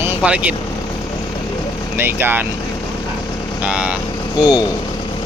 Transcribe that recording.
ภารกิจ ในการ กู้